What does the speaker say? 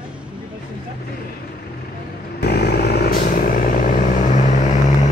(no speech)